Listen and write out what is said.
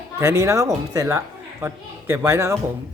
แค่นี้นะครับผมเสร็จละก็เก็บไว้นะครับผม